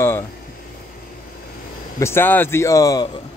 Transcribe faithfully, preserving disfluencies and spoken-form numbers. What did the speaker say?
Uh, besides the uh.